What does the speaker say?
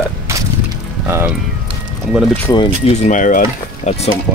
I'm gonna be throwing using my rod at some point.